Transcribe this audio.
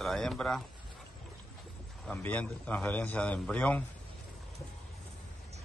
Hembra, también de transferencia de embrión.